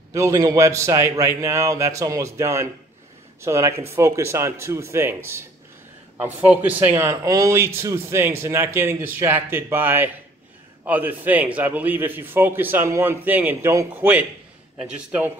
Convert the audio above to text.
Building a website right now, that's almost done, so that I can focus on two things. I'm focusing on only two things and not getting distracted by other things. I believe if you focus on one thing and don't quit, and just don't